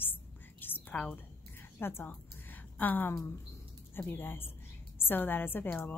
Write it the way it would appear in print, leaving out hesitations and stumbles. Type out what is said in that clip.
Just proud. That's all. Of you guys. So that is available.